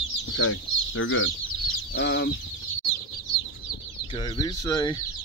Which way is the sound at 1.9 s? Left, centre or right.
Left.